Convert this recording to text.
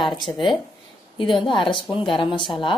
அரைச்சது. இது வந்து அரை ஸ்பூன் கரம் மசாலா.